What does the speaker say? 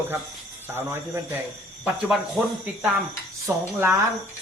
ครับสาวน้อยที่บ้านแพง ปัจจุบันคนติดตาม 2 ล้าน